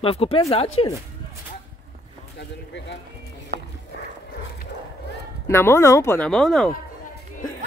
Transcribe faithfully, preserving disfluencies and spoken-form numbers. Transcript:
Mas ficou pesado, Tina. Tá dando de pegar. Na mão não, pô, na mão não.